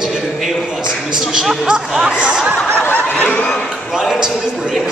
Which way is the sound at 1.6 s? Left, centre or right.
Centre.